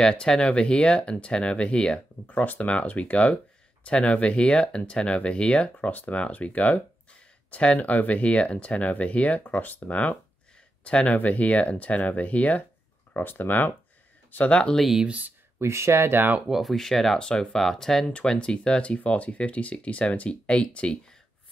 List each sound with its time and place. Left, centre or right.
0.0 s speech: centre
2.2 s speech: left
13.1 s speech: left
14.5 s speech: centre
15.0 s speech: right
15.6 s speech: right
16.4 s speech: centre
16.7 s speech: centre